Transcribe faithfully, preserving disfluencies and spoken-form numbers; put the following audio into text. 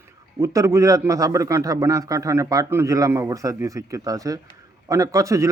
ઉત્તર ગુજરાતમાં સાબરકાંઠા, બનાસકાંઠા અને પાટણ જિલ્લામાં વરસાદની શક્યતા છે અને કચ્છ જિલ્લા.